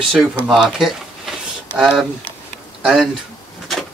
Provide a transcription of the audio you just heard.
Supermarket, and.